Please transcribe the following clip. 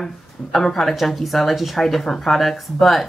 I'm a product junkie, so I like to try different products, but